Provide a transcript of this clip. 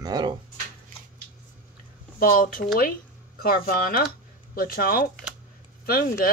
Metal. Baltoy, Carvanha, Lechonk, Funga.